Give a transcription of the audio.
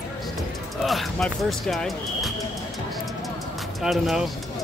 My first guy, I don't know.